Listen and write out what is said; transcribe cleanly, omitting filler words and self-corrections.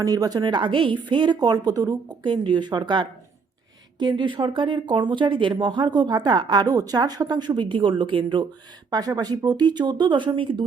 নির্বাচনের আগেই ফের কল্পতরু কেন্দ্রীয় সরকার। কেন্দ্রীয় সরকারের কর্মচারীদের মহার্ঘ ভাতা আরও 4% বৃদ্ধি করল কেন্দ্র। পাশাপাশি প্রতি 14.2।